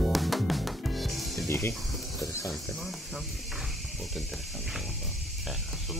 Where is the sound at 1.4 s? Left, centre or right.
Left.